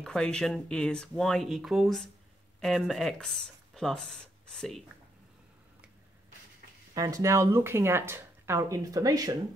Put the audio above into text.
Equation is y equals mx plus c. And now looking at our information.